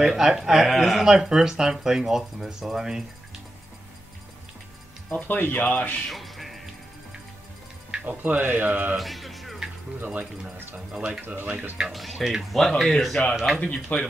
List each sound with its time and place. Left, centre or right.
0.0 s speech: centre
5.1 s speech: left
6.0 s music: centre
8.0 s speech: right
8.9 s speech: centre
9.9 s speech: right
10.9 s speech: centre
11.1 s speech: right
11.9 s speech: centre
13.6 s speech: left